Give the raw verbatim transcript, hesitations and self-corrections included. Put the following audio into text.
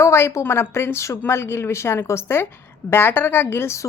మరోవైపు మన ప్రిన్స్ శుభ్మన్ గిల్ విషయానికి వస్తే బ్యాటర్గా గిల్.